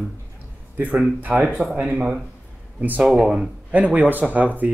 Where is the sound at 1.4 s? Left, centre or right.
Centre.